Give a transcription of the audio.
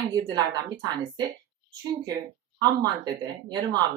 Girdilerden bir tanesi. Çünkü ham maddede yarım